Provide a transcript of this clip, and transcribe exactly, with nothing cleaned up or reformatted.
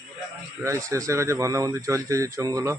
প্রায় শেষ হয়ে গেছে, বাঁধাবাঁধি চলছে যে চোঙগুলো।